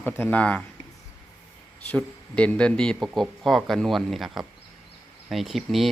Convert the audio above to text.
พัฒนา ชุดเด่นเดินดีประกบพ่อกระนวลนี่แหละครับ ในคลิปนี้